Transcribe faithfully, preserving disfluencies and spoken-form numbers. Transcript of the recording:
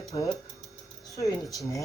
Yapıp suyun içine.